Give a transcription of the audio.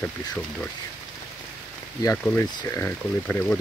Пішов дощ. Я колись, коли переводив.